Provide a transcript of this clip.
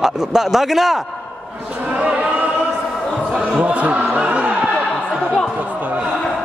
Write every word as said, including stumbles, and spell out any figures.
Da Dagına!